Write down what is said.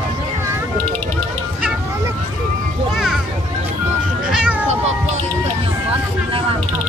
Gak apa-apa, itu gak nyokot lewat.